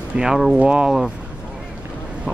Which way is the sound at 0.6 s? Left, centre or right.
Centre.